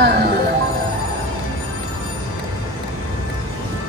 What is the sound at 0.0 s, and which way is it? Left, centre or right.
Music, right.